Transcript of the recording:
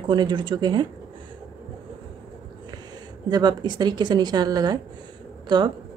कोने जुड़ चुके हैं। जब आप इस तरीके से निशान लगाए तो आप।